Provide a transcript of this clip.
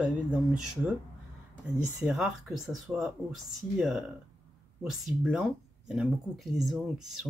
J'avais dans mes cheveux. Elle dit c'est rare que ça soit aussi blanc. Il y en a beaucoup qui les ont, qui sont.